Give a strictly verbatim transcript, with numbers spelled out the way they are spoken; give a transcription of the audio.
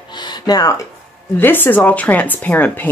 Now, this is all transparent paint.